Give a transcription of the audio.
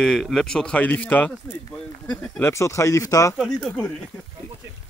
Lepszy od high lifta. Lepszy od high lifta.